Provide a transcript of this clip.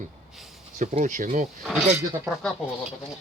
Все прочее. Но, видать, где-то прокапывало, потому